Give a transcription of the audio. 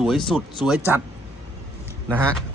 วยสุดสวยจัด นะฮะ